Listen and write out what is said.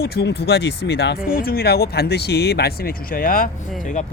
중 두 가지 있습니다. 네. 소중이라고 반드시 말씀해 주셔야 네. 저희가.